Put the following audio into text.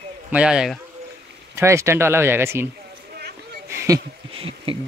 मज़ा आ जाएगा, थोड़ा स्टंट वाला हो जाएगा सीन।